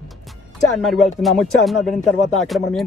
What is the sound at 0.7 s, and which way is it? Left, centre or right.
Speech, centre.